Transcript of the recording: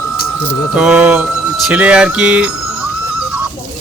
তো ছেলে আর কি।